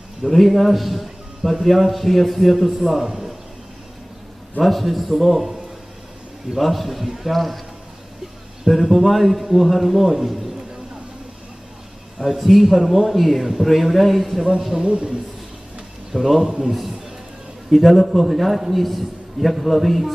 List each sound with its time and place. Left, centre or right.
0.2 s a man's voice: centre
4.6 s a man's voice: centre
6.6 s a man's voice: centre
8.6 s a man's voice: centre
12.4 s a man's voice: centre
14.8 s a man's voice: right
16.1 s a man's voice: centre
17.7 s a man's voice: centre